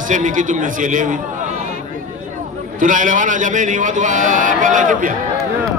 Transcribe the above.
Semi kitu msielewi. Tunaelewana jameni, watu wa hapa Laikipia?